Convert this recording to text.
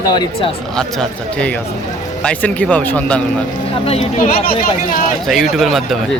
যাওয়ার ইচ্ছা আছে। আচ্ছা আচ্ছা, ঠিক আছে। পাইছেন কিভাবে সন্ধান ওনার? আপনার ইউটিউবের মাধ্যমে পাইছি। আচ্ছা, ইউটিউবের মাধ্যমে।